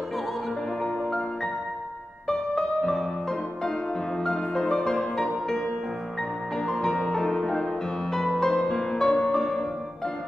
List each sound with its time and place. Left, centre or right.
2.2 s music: centre
6.6 s music: centre